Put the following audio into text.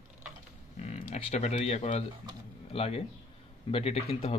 Extra battery ইয়ে করা লাগে, ব্যাটারিটা কিনতে হবে।